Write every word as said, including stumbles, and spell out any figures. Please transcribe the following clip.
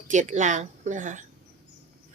เจ็ดลางนะคะ